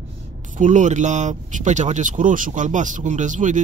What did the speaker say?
culori, și pe aici faceți cu roșu, cu albastru, cum vreți voi.